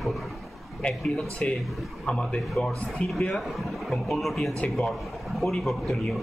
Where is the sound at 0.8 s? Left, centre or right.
Centre.